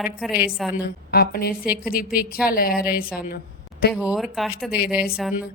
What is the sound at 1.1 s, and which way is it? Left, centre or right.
Speech, left.